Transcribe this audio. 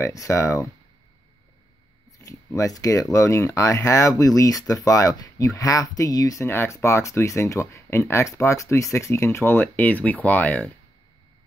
So let's get it loading. I have released the file. You have to use an Xbox 360 controller. An Xbox 360 controller is required.